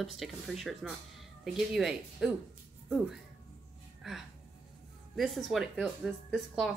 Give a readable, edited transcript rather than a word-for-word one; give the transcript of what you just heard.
Lipstick, I'm pretty sure it's not. They give you a, ooh, ooh. Ah. This is what it feels, this cloth.